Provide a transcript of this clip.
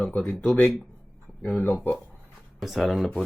Ng konting tubig. Ganun lang po. Salang na po.